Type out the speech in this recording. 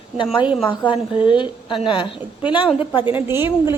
இந்த மாதிரி மகான்கள் என்ன இப்போலாம் வந்து பார்த்திங்கன்னா தெய்வங்களுக்கு.